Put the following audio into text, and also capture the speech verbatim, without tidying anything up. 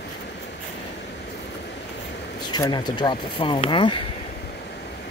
Let's try not to drop the phone, huh?